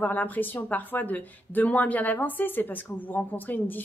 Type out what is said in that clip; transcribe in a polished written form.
L'impression parfois de moins bien avancer, c'est parce que vous rencontrez une